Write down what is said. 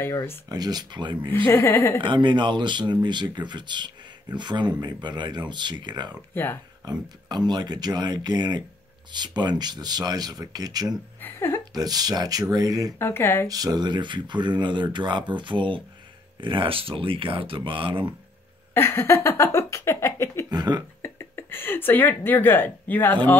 Yours. I just play music. I mean, I'll listen to music if it's in front of me, but I don't seek it out. Yeah. I'm like a gigantic sponge the size of a kitchen that's saturated. Okay. So that if you put another dropper full, it has to leak out the bottom. Okay. So you're good. You have all